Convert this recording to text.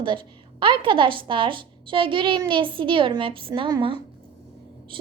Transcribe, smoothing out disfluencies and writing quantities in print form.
Arkadaşlar, şöyle göreyim diye siliyorum hepsini ama.